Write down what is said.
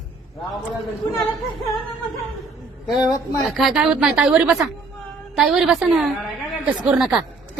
काय होत नाही. काय काय होत नाही ताई, वरी बसा, ताई वरी बसा ना, तसं करू नका.